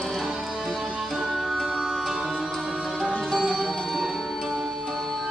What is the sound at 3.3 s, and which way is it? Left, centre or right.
Music, centre.